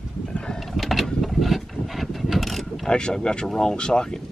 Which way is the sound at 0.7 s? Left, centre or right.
Centre.